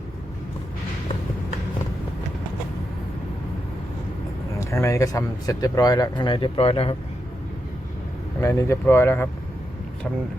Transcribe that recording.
ข้างในก็ทำเสร็จเรียบร้อยแล้ว ข้างในเรียบร้อยแล้วครับ ข้างในนี้เรียบร้อยแล้วครับ ทำ